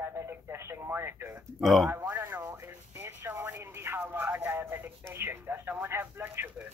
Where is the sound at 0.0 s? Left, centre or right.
Right.